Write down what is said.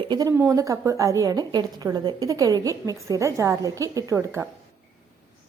ഇതിന് 3 കപ്പ് അരിയാണ് എടുത്തിട്ടുള്ളത്. ഇത് കഴുകി മിക്സിയുടെ ജാറിലേക്ക് ഇട്ട് കൊടുക്കാം.